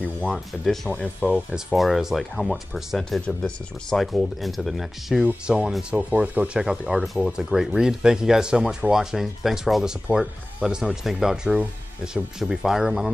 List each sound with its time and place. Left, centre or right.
0.3 s speech: centre
0.8 s speech: centre
1.5 s speech: centre
4.0 s speech: centre
5.2 s speech: centre
5.9 s speech: centre